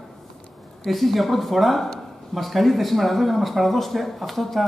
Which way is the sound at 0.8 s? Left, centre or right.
Centre.